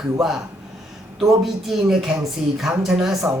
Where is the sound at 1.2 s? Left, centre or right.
Centre.